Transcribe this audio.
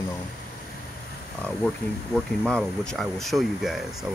working model, which I will show you guys. I